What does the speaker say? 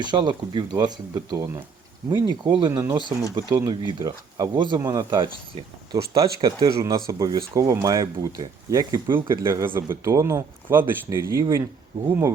Мішала кубів 20 бетону. Ми ніколи не носимо бетон у відрах, а возимо на тачці. Тож тачка теж у нас обов'язково має бути, як і пилка для газобетону, кладочний рівень, гумовий.